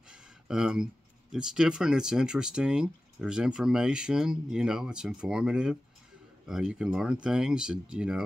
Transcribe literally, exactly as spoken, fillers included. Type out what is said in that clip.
Um, it's different. It's interesting. There's information, you know, it's informative. Uh, you can learn things and, you know,